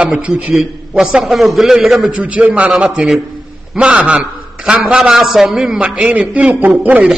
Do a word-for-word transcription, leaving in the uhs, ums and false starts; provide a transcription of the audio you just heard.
Majuujiyey wasaq xumoo galley laga majuujiyey maan ama timir ma ahan. Khamradaasoo min maciinin il qulqulayda.